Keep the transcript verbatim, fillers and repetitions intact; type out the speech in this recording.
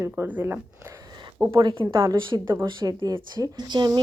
করে দিলাম। উপরে কিন্তু আলু সিদ্ধ বসিয়ে দিয়েছি। যে আমি।